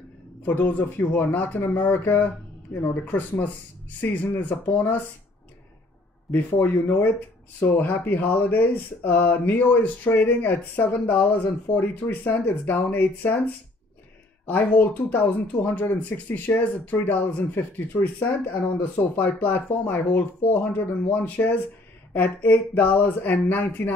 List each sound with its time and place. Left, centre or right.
0.5 s speech: left
6.3 s speech: left
14.4 s speech: left